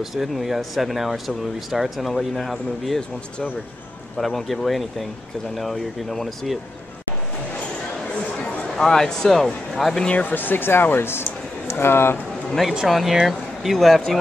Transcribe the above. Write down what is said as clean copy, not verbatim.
Posted, and we got 7 hours till the movie starts, and I'll let you know how the movie is once it's over. But I won't give away anything, because I know you're going to want to see it. Alright, so I've been here for 6 hours. Megatron here, he left. He